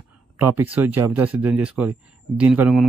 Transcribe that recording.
Topics జాబితా సిద్ధం చేసుకోవాలి. దీనికి అనుగుణంగా.